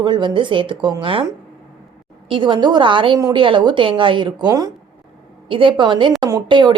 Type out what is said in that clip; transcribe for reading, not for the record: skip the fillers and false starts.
வந்து சேர்த்துக்கோங்க. இது வந்து ஒரு அரை மூடி அளவு தேங்காய் இருக்கும். இதை இப்போ வந்து இந்த முட்டையோட.